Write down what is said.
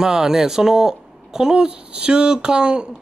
まあね、この週間